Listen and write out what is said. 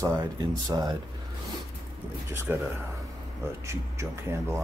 Inside, they just got a cheap junk handle.